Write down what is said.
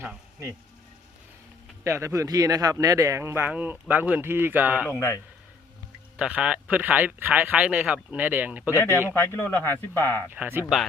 ครับนี่ แล้วแต่พื้นที่นะครับแหนแดงบางพื้นที่ก็ เปิดลงได้ จะขายเพิ่นขายในครับแหนแดงนี่ปกติ แหนแดงผมขายกิโลละ50 บาท 50 บาท